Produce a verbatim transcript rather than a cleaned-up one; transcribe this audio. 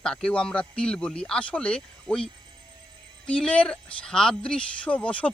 তাকেও আমরা তিল বলি। আসলে ওই তিলের সাদৃশ্যবশত।